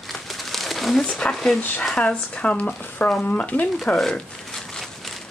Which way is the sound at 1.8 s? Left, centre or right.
Left.